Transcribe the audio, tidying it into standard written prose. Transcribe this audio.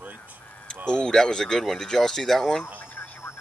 Oh, that was a good one. Did y'all see that one?